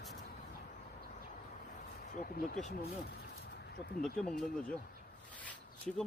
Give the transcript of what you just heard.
조금 늦게 심으면 조금 늦게 먹는 거죠. 지금.